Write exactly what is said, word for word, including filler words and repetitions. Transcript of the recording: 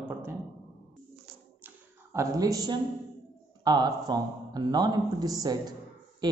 पढ़ते हैं। A relation R from a non-empty set.